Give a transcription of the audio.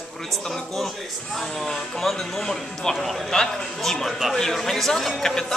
Представником команди номер 2, так? Діма. І організатор, капітан.